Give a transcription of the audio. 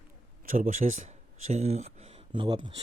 সর্বশেষ নবাব।